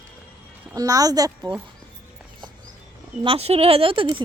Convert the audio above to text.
নাচ দেখবো, নাচ শুরু হয়ে যাবে তো দিছি।